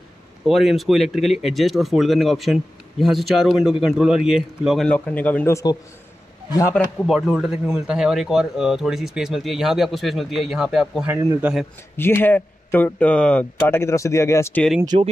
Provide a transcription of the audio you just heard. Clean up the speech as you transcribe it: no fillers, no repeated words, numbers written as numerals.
और को electrically adjust और फोल्ड करने का ऑप्शन, यहाँ से चारों विंडो के कंट्रोल और ये lock and lock करने का विंडोज़ को। यहाँ पर आपको बॉटल होल्डर देखने को मिलता है और एक और थोड़ी सी स्पेस मिलती है। यहाँ भी आपको स्पेस मिलती है, यहाँ पे आपको हैंडल मिलता है। ये है टाटा की तरफ से दिया गया स्टीयरिंग, जो कि।